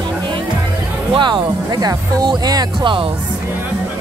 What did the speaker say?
Wow, they got food and clothes.